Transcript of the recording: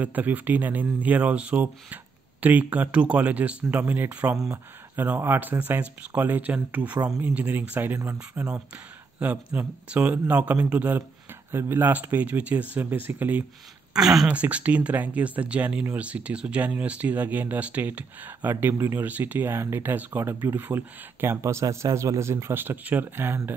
With the 15, and in here also two colleges dominate from arts and science college, and two from engineering side, and one. So now coming to the last page, which is basically 16th rank is the Jain University. So Jain University is again the state deemed university, and it has got a beautiful campus as well as infrastructure and